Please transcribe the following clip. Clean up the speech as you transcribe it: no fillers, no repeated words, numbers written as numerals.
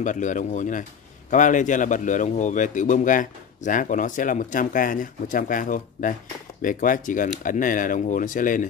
Bật lửa đồng hồ như này. Các bác lên trên là bật lửa đồng hồ về tự bơm ga. Giá của nó sẽ là 100k nhé, 100k thôi. Đây, về các bác chỉ cần ấn này là đồng hồ nó sẽ lên này.